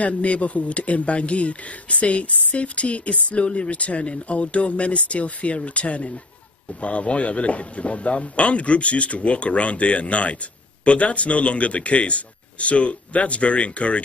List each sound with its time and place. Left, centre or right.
0.0 s speech: left